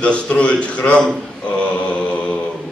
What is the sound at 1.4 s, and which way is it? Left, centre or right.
Mantra, left.